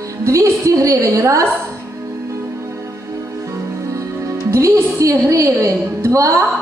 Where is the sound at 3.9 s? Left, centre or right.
Right.